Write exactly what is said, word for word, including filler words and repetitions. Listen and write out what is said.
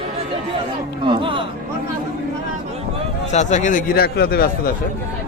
চাচা কিন্তু গিরা কুড়াতে ব্যস্ত দর্শক।